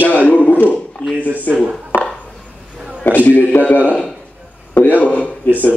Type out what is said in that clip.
Omukyala alina olubuto? Yenze ssebo. Kati lino eddagala oliraba? Yes.